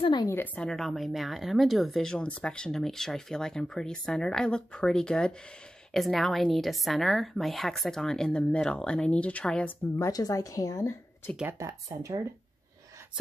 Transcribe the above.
And I need it centered on my mat, and I'm going to do a visual inspection to make sure I feel like I'm pretty centered. I look pretty good. Is now I need to center my hexagon in the middle, and I need to try as much as I can to get that centered. So